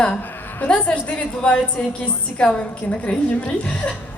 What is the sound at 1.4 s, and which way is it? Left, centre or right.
A woman's voice, left.